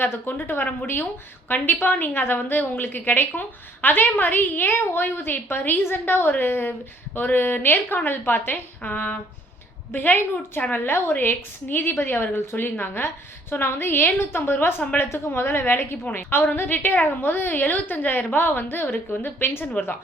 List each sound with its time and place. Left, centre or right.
0.0 s a woman's voice: left